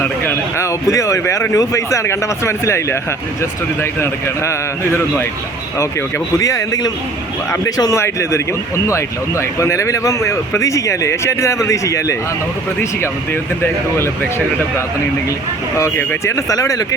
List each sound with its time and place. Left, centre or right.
0.6 s speech: left
6.4 s speech: left
7.9 s speech: left
13.9 s speech: left
16.0 s speech: left